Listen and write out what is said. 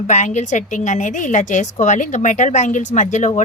Bangle setting అనేది ఇలా చేసుకోవాలి. ఇంకా మెటల్ బ్యాంగిల్స్ మధ్యలో కూడా.